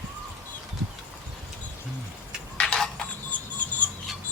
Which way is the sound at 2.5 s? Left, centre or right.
Centre.